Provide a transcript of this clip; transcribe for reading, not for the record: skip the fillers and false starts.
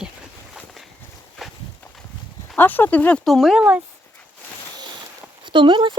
А що, ти вже втомилась? Втомилася?